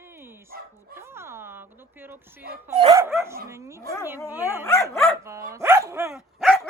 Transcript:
Myszku, tak, dopiero przyjechaliśmy, nic nie wiemy o was.